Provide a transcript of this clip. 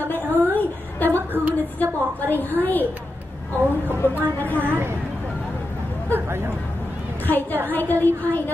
แม่เอ้ยแต่เมื่อคืนเนี่ยจะบอกอะไรให้ โอ้ยขอบคุณมากนะคะ ใครจะให้ก็รีบให้นะ